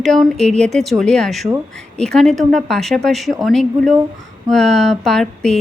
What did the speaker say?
Town এরিয়াতে চলে আসো। এখানে তোমরা পাশাপাশি অনেকগুলো পার্ক পেয়ে।